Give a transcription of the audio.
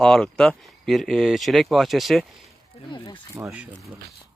Ağırlıkta bir çilek bahçesi. Maşallah.